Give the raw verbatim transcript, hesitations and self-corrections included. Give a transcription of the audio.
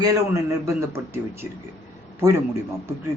வகையில் உன்னை நிர்பந்தப்படுத்தி வச்சிருக்கு. போயிட முடியுமா?